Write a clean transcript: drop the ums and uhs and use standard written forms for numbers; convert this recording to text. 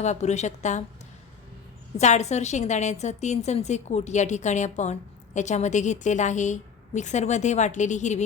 वापरू शकता. जाडसर शेंगदाण्याचं 3 चमचे कूट या ठिकाणी आपण याच्यामध्ये घेतलेलं आहे. मिक्सरमध्ये वाटलेली हिरवी.